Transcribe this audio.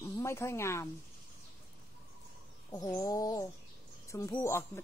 ไม่ค่อยงาม โอ้โห ชมพู่ออก